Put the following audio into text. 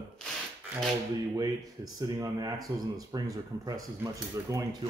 All the weight is sitting on the axles and the springs are compressed as much as they're going to.